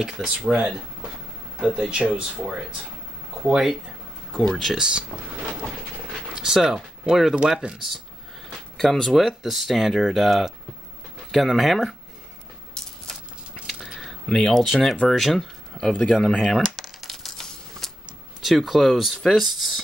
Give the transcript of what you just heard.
Like this red that they chose for it. Quite gorgeous. So, what are the weapons? Comes with the standard Gundam hammer, and the alternate version of the Gundam hammer, two closed fists.